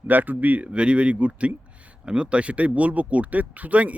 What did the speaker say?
That would be very very good thing. আমিও তাই সেটাই বলবো করতে। সুতরাং।